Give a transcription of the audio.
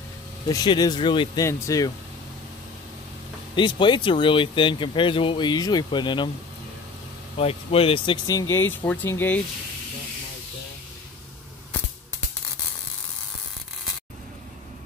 This shit is really thin too. These plates are really thin compared to what we usually put in them. Like, what are they, 16 gauge, 14 gauge? Something like that.